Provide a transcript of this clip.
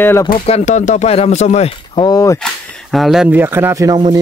ແລ້ວພົບກັນຕອນຕໍ່ໄປທ່ານຜູ້ຊົມເອີຍ. ໂອ້ຍ ແລ່ນວຽກຂະໜາດພີ່ນ້ອງມື້ນີ້.